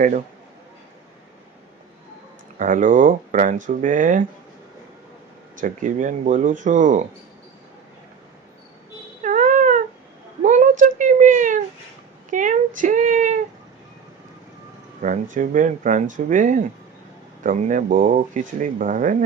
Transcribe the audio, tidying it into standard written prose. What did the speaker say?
દો. હાલો પ્રાંશુબેન, ચકીબેન બોલું છું. હા, બોલો ચકીબેન, કેમ છે? પ્રાંશુબેન, પ્રાંશુબેન, તમને બહુ ખીચડી ભાવે ને?